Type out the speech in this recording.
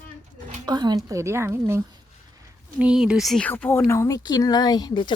โอ้ยมันเปิดยากนิดนึง นี่ดูสิข้าวโพดน้องไม่กินเลย เดี๋ยวจะ